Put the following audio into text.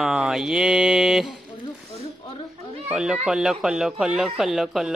ये खोलो खोलो खोलो खोलो खोलो खोलो।